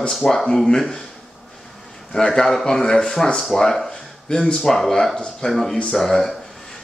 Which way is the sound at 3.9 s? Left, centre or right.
Centre.